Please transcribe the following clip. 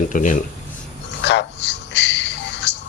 ตัวเน้น ครับ